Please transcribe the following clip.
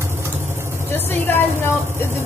Just so you guys know, if the